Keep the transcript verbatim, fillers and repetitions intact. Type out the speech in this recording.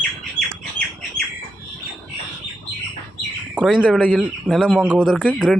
குறைந்த விலையில் நிலம் வாங்குவதற்கு கிரீன்.